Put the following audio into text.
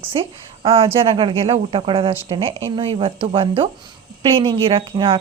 ಜನಗಳಿಗೆಲ್ಲ ಊಟ ಕೊಡೋದಷ್ಟೇ. ಇನ್ನು ಇವತ್ತು ಬಂದು ಕ್ಲೀನಿಂಗ್ ಇರೋಕ್ಕೆ.